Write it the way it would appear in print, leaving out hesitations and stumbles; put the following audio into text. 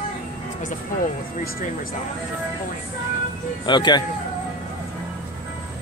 There's a pole with three streamers on it. Just pulling. Okay.